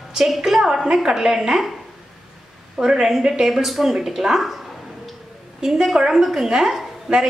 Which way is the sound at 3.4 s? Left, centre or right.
Centre.